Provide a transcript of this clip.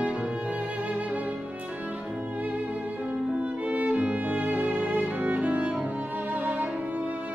(no speech)